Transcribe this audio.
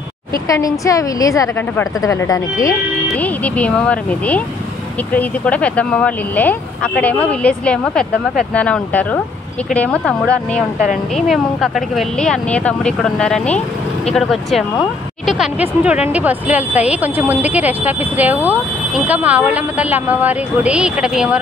ఇక్కడ నుంచి ఆ విలేజ్ అరగంట పడుతుంది వెళ్ళడానికి. ఇది భీమవరం. ఇది ఇక్కడ ఇది కూడా పెద్దమ్మ వాళ్ళ ఇల్లే. అక్కడేమో విలేజ్లో ఏమో పెద్దమ్మ పెద్దనాన్న ఉంటారు, ఇక్కడేమో తమ్ముడు అన్నయ్య ఉంటారండి. మేము ఇంక అక్కడికి వెళ్ళి అన్నయ్య తమ్ముడు ఇక్కడ ఉన్నారని ఇక్కడికి వచ్చాము. ఇటు కనిపిస్తుంది చూడండి, బస్సులు వెళ్తాయి. కొంచెం ముందుకి రెస్ట్ ఆఫీస్ రేవు, ఇంకా మా వాళ్ళమ్మ తల్లి అమ్మవారి గుడి ఇక్కడ భీమవరం.